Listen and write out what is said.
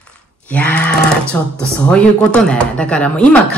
いやー、ちょっとそういうことね。だからもう今。